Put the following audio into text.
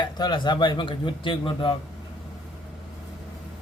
โทรศัพท์ไว้มันก็หยุดจึกรถดอก